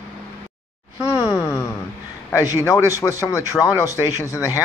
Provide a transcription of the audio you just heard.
As you notice with some of the Toronto stations in the